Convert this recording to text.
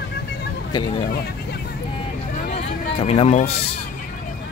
Qué lindo, amor. Caminamos.